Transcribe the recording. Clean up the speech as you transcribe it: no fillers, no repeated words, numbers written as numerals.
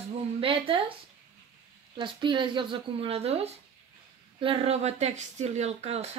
Bombetes, les piles i els acumuladors, la roba tèxtil i el calçat.